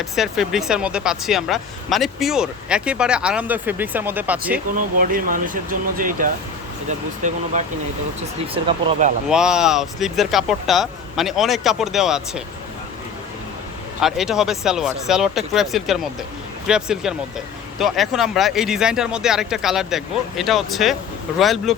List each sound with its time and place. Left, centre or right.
0.0 s speech: centre
4.7 s speech: right
9.3 s speech: centre
14.0 s speech: centre